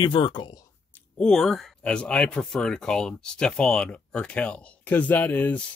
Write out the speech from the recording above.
Urkel, or as I prefer to call him, Stefan Urquelle, because that is